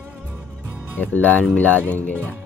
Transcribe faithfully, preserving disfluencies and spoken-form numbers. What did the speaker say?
एक लाइन मिला देंगे यहाँ।